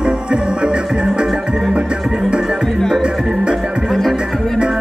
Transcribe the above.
Vimbada, vimbada, vimbada, vimbada, vimbada, vimbada, vimbada.